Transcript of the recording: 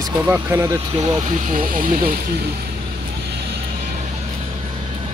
Discover Canada to the world, people, on Middle TV.